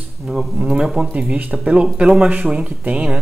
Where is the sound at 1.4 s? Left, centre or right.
Right.